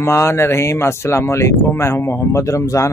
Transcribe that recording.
रहीम। अस्सलाम वालेकुम, मैं हूं मोहम्मद रमज़ान।